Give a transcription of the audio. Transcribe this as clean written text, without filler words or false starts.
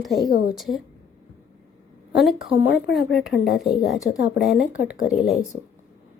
થઈ ગયું છે અને ખમણ પણ આપણે ઠંડા થઈ ગયા છે, તો આપણે એને કટ કરી લઈશું.